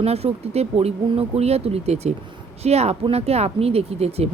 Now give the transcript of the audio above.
শক্তিতে পরিপূর্ণ করিয়া তুলিতেছে। সে আপনাকে আপনি দেখিতেছে।